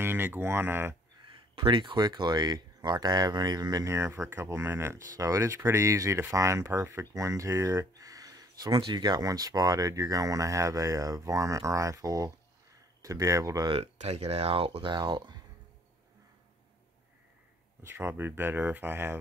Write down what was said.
Iguana pretty quickly. Like, I haven't even been here for a couple minutes. So it is pretty easy to find perfect ones here. So once you've got one spotted, you're going to want to have a varmint rifle to be able to take it out without. It's probably better if I have